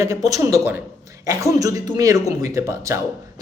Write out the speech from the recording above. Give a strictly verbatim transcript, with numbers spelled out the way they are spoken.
পছন্দ করে। এখন যদি তুমি এরকম হইতে চাও।